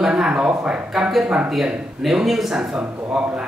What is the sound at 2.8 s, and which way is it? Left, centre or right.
Speech, right.